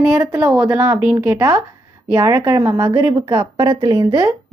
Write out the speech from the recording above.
நேரத்தில் ஓதலாம் அப்படின்னு கேட்டால், வியாழக்கிழமை மகரிபுக்கு அப்புறத்துலேருந்து.